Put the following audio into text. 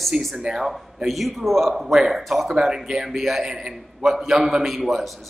Season now. Now, you grew up where? Talk about in Gambia and what young Lamin was as